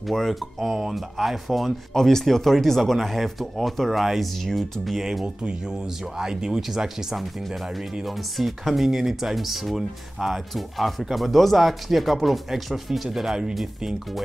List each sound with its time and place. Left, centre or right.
0.0 s speech: centre
5.2 s speech: centre